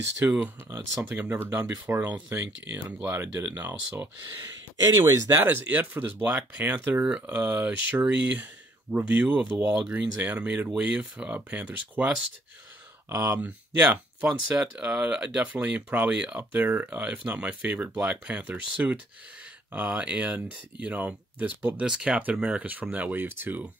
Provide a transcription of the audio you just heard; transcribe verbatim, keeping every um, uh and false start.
Two. Uh, it's something I've never done before, I don't think, and I'm glad I did it now. So anyways, that is it for this Black Panther uh, Shuri review of the Walgreens Animated Wave, uh, Panther's Quest. Um, yeah, fun set. Uh, definitely probably up there, uh, if not my favorite Black Panther suit. Uh, and, you know, this, this Captain America's from that wave too.